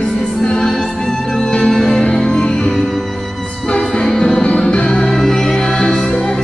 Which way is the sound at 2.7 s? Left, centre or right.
Centre.